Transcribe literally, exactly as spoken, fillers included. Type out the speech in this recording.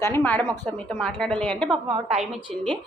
కానీ మేడం ఒకసారి మీతో మాట్లాడాలి అంటే పాపం టైం ఇచ్చింది.